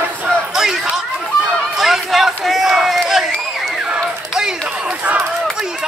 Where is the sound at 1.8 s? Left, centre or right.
Centre.